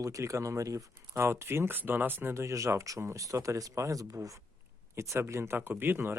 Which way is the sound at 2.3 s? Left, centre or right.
Right.